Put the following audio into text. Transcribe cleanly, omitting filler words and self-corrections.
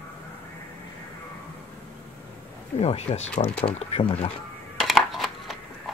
Ή όχι, ας βάλω το άλλο το πιο μεγάλο.